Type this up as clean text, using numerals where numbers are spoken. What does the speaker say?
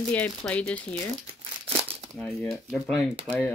NBA play this year? Not yet. They're playing play.